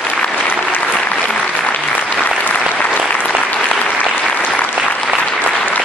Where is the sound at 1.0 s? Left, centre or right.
Left.